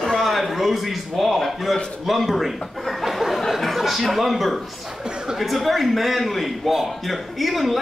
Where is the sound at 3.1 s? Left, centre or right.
Centre.